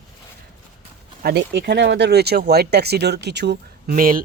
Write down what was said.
আর এখানে আমাদের রয়েছে হোয়াইট ট্যাক্সিডোর কিছু মেল।